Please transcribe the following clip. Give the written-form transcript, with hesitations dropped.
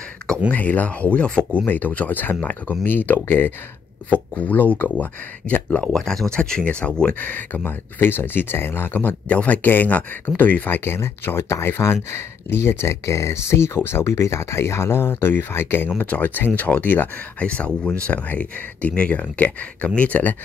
拱起啦，好有復古味道，再襯埋佢個 Mido 嘅復古 logo 啊，一流啊！戴上個7寸嘅手腕，咁啊非常之正啦。咁啊有塊鏡啊，咁對住塊鏡咧，再戴翻呢一隻嘅 Seiko 手錶俾大家睇下啦。對住塊鏡咁啊，再清楚啲啦，喺手腕上係點樣樣嘅。咁呢隻咧。